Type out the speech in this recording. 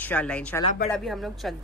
इंशाल्लाह इंशाल्लाह। बट अभी हम लोग चलते।